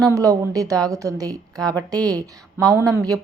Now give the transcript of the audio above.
మౌనంలో ఉండి దాగుతుంది. కాబట్టి మౌనం.